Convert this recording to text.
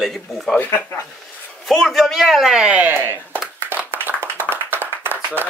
Di bufali. Fulvio Miele!